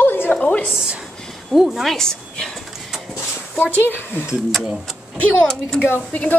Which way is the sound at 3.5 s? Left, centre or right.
Left.